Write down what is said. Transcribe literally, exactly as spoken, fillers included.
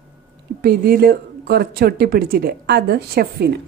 ഇപ്പം ഇതിൽ കുറച്ചൊട്ടി പിടിച്ചിട്ട് അത് ഷെഫിന്.